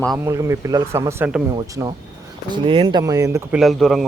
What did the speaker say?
మామూలుగా మీ పిల్లలకి సమస్య అంటే మేము వచ్చినాం. అసలు ఏంటమ్మా, ఎందుకు పిల్లలు దూరంగా?